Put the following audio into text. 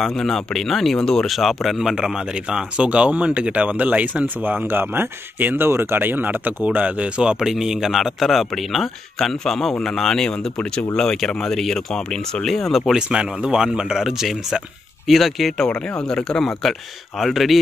வாங்கின அப்படின்னா நீ வந்து ஒரு ஷாப் ரன் பண்ணுற மாதிரி தான். ஸோ கவர்மெண்ட்டுக்கிட்ட வந்து லைசன்ஸ் வாங்காமல் எந்த ஒரு கடையும் நடத்தக்கூடாது. ஸோ அப்படி நீ இங்கே நடத்துகிற அப்படின்னா கன்ஃபார்மாக உன்னை நானே வந்து பிடிச்சி உள்ளே வைக்கிற மாதிரி இருக்கும் அப்படின்னு சொல்லி அந்த போலீஸ்மேன் வந்து வார்ன் பண்ணுறாரு ஜேம்ஸை. இதை கேட்ட உடனே அங்கே இருக்கிற மக்கள் ஆல்ரெடி